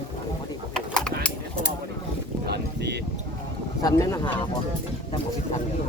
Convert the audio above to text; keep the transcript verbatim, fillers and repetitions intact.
สันสี่ สันแม่นหาบ่แต่บ่เป็นสันที่